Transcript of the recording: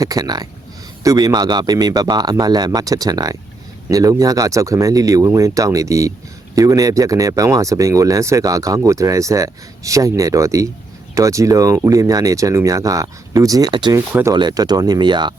ခက်ခက်နိုင်သူ့ဘေးမှာကပိန်ပိန်ပပအမတ်လက်မထက်ထက်နိုင်မျက်လုံးများကကြောက်ခမန်းလိလိဝင်းဝင်းတောက်နေသည်ပြိုးကနေပြက်ကနေပန်းဝါစပင်ကိုလမ်းဆွဲကခေါင်းကိုတရဆက်ရိုက်နေတော့သည်ဒေါ်ကြီးလုံးဦးလေးများနှင့်ကျန်လူများကလူချင်းအတွင်းခွဲတော်လဲတော်တော်နှင့်မရ။